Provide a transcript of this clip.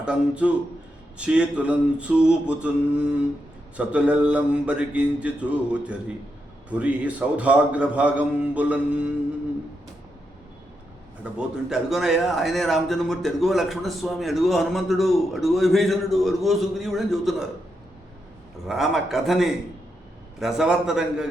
అటంచు చేతులం చూపుచున్ సతులెల్లం బరికించి చూచరి పురి సౌధాగ్ర భాగంబులన్. అట పోతుంటే అడుగోనయ్యా ఆయనే రామచంద్రమూర్తి, అడుగో లక్ష్మణస్వామి, అడుగో హనుమంతుడు, అడుగో విభీషణుడు, అడుగో సుగ్రీవుడు అని చెబుతున్నారు. రామ కథని రసవత్తరంగా.